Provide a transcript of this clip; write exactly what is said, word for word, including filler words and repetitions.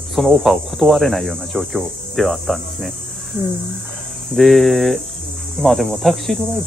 そのオファーを断れないような状況ではあったんですね。うん。で、まあでもタクシードライ。